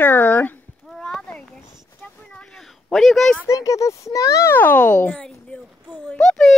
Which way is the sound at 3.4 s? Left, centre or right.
Left.